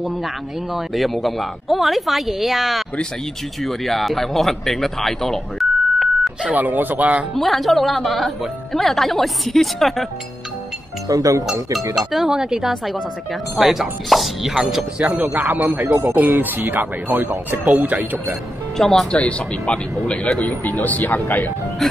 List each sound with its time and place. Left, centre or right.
0.7 s speech: centre
6.5 s speech: right
7.3 s speech: centre
11.1 s speech: right
12.1 s speech: centre
15.2 s speech: right
18.8 s speech: centre
19.1 s speech: centre